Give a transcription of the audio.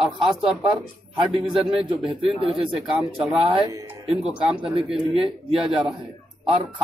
और ख़ास तौर पर हर डिवीज़न में जो बेहतरीन तरीके से काम चल रहा है, इनको काम करने के लिए दिया जा रहा है। और।